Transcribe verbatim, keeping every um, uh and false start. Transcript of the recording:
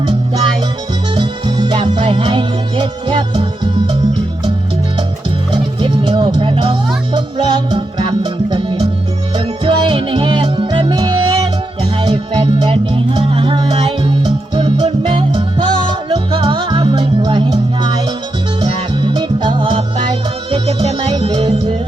ใจ อย่าปล่อยให้เจ็บเจ็บ สิบนิ้วประนมก้มลงกราบสิ่งศักดิ์สิทธิ์จงช่วยเนรมิตจะให้แฟนแฟนนี้หาย คุณคุณแม่พ่อลูกขออำนวยอวยให้ชัยจากนี้ต่อไปจะเจ็บจะไม่ลืม